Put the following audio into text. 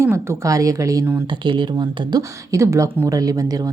ಮತ್ತು ಕಾರ್ಯಗಳೇನು ಅಂತ ಕೇಳಿರುವಂಥದ್ದು. ಇದು ಬ್ಲಾಕ್ 3ರಲ್ಲಿ ಬಂದಿರುವಂಥ.